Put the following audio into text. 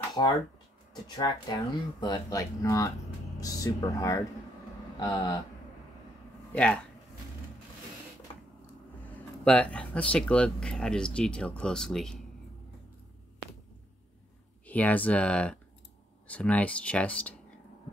Hard to track down, but like not super hard. Yeah. But let's take a look at his detail closely. He has some nice chest.